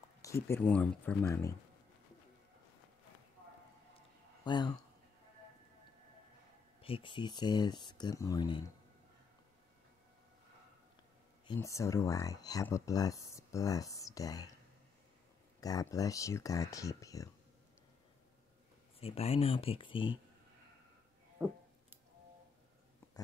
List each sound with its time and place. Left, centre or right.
0.2 s speech: centre
4.5 s speech: centre
6.8 s speech: left
11.4 s speech: centre
15.6 s speech: centre
18.9 s speech: left
21.4 s a sound: centre